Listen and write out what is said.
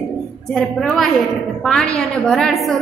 જ્યારે પ્રવાહી એટલે કે પાણી અને વરાળ.